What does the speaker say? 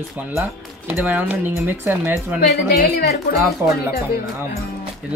Use பண்ணலாம். இது வேணும்னு நீங்கள் mix and match பண்ணி கூட daily wear கூட use போடலாம், பண்ணலாம். ஆமாம்.